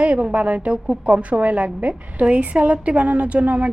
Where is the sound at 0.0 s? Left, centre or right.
Right.